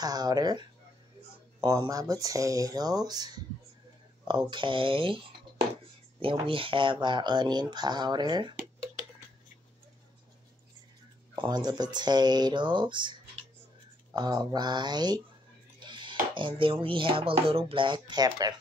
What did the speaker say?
Powder on my potatoes. Okay. Then we have our onion powder on the potatoes. All right. And then we have a little black pepper.